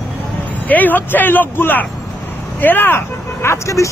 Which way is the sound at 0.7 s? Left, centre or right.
Left.